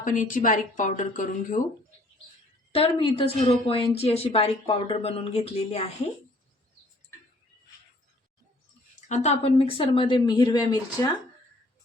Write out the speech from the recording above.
आपण याची बारीक पावडर करून घेऊ. तर मी इथं सर्व पोह्यांची अशी बारीक पावडर बनवून घेतलेली आहे. आता आपण मिक्सरमध्ये हिरव्या मिरच्या,